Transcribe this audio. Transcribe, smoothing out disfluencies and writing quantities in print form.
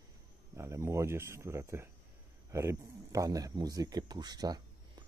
Ale młodzież, która tę rypane muzykę puszcza.